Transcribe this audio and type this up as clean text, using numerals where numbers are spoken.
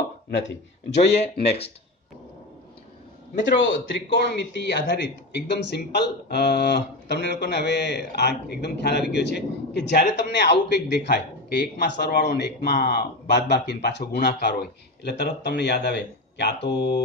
નથી. જોઈએ નેક્સ્ટ. મિત્રો, ત્રિકોણમિતિ આધારિત એકદમ સિમ્પલ, તમને લોકોને હવે આ એકદમ ખ્યાલ આવી ગયો છે કે જ્યારે તમને આવું કંઈક દેખાય કે એકમાં સરવાળો ને એકમાં બાદબાકી ને પાછો ગુણાકાર હોય, એટલે તરત તમને યાદ આવે કે આ તો